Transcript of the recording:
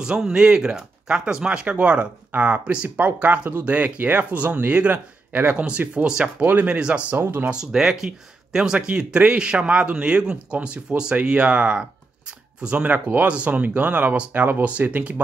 Fusão Negra. Cartas mágicas agora. A principal carta do deck é a Fusão Negra. Ela é como se fosse a polimerização do nosso deck. Temos aqui três Chamado Negro, como se fosse aí a Fusão Miraculosa, se eu não me engano. Ela você tem que